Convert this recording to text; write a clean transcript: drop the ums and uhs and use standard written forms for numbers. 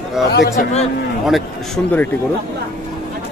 দেখছেন অনেক সুন্দর একটি গরু।